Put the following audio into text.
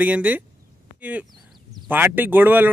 జరిగింది. పార్టీ గొడవలు.